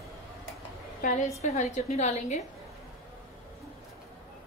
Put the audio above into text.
पहले इस पर हरी चटनी डालेंगे।